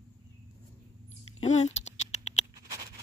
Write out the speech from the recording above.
Come on.